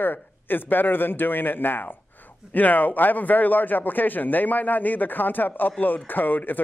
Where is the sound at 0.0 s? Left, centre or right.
Left.